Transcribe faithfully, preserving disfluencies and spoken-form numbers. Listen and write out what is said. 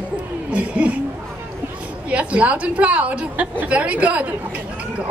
Yes, loud and proud. Very good. Okay, you can go.